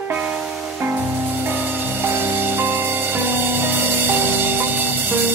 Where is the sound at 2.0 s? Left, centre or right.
Right.